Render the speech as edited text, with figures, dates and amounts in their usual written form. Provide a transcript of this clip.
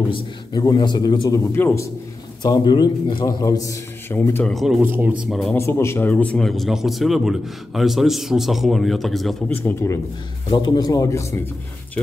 მეგონი ასეთ ეგრეთ წოდებულ პიროგს ძალიან ბევრი, ეხლა რა ვიცი, შემომიტევენ ხო როგორც ყოველთვის, მაგრამ ამასობაში აი როგორც უნდა იყოს განხორციელებული, აი ეს არის სრულსახოვანი იატაკის გათბობის კონტურები. რატომ ეხლა აგიხსნით?